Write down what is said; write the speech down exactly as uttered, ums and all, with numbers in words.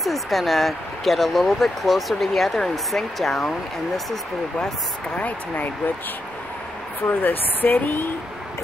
This is gonna get a little bit closer together and sink down, and this is the west sky tonight, which for the city